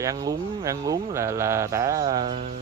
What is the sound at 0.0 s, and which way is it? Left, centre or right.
Speech, centre.